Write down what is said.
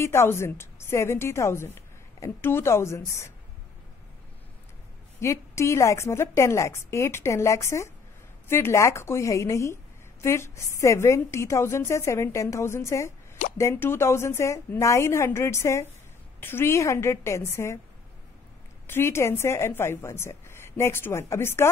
70,000 and 2 thousands। ये T lakhs मतलब 10 लैक्स, 8 10 लैक्स है, फिर लाख कोई है ही नहीं, फिर 7 T thousand है, 7 10,000 है, then 2 thousand है, 9 हंड्रेड्स है, 300 टेंस है, 3 टेंस है एंड 5 वंस है। नेक्स्ट वन, अब इसका।